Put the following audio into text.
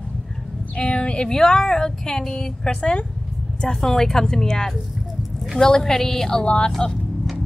And if you are a candy person, definitely come to Miette. Really pretty, a lot of